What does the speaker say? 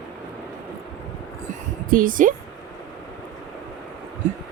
తీసి.